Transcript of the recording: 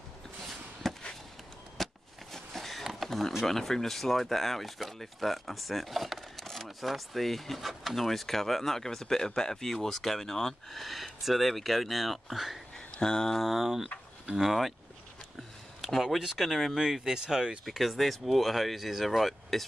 Alright, we've got enough room to slide that out. We've just got to lift that, that's it. Alright, so that's the noise cover, and that'll give us a bit of a better view what's going on. So there we go now. Right, we're just going to remove this hose because this water hose is a right, it's